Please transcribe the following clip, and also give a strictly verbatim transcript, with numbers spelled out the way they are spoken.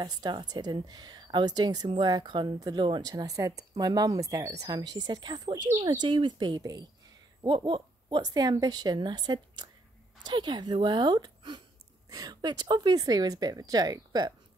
Started, and I was doing some work on the launch, and I said, my mum was there at the time, and she said, Kath, what do you want to do with B B? What, what, what's the ambition? And I said, take over the world, which obviously was a bit of a joke, but